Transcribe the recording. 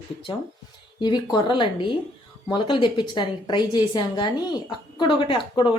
తెప్పించాం. ఇవి కొర్రలండి. మొలకలు తెప్పించడానికి ట్రై చేసాం కానీ అక్కడొకటి అక్కడొకటి.